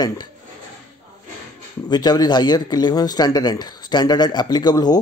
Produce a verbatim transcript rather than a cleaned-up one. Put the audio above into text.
Rent, whichever is higher, standard rent, standard rent applicable हो।